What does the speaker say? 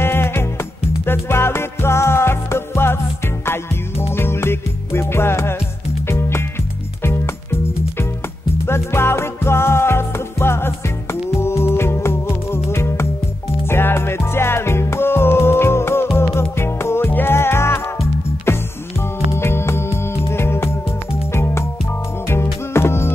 That's why we cause the fuss. Are you lick with us? That's why we cause the fuss. Oh, tell me, whoa, oh yeah.